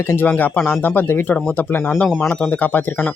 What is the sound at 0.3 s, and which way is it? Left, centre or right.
Speech, left.